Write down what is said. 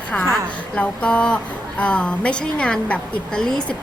คะ ค่ะ แล้วก็ไม่ใช่งานแบบอิตาลี